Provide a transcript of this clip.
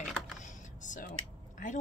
So I don't.